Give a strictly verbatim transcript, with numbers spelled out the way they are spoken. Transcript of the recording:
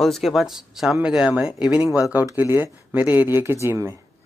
और उसके बाद शाम में गया मैं इवनिंग वर्कआउट के लिए मेरे एरिया के जिम में।